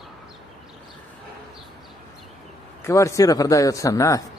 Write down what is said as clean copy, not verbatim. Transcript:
Квартира продается на